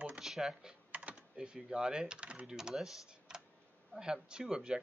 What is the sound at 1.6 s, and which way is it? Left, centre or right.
A man's voice, centre.